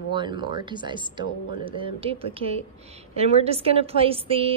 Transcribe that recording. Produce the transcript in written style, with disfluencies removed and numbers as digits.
One more because I stole one of them. Duplicate. And we're just gonna place these.